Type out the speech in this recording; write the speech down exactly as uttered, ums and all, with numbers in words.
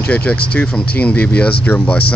H X two from Team D B S, driven by